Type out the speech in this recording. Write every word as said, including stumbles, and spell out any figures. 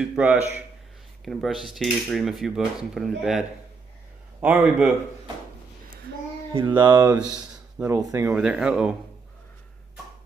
Toothbrush, gonna brush his teeth, read him a few books, and put him to bed. Aren't we, Boo? He loves little thing over there. Uh-oh.